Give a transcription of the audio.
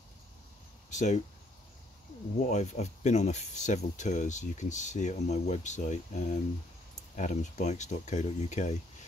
So what I've been on several tours. You can see it on my website, adamsbikes.co.uk.